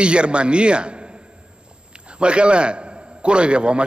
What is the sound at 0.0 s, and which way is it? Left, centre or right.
A man's voice, right.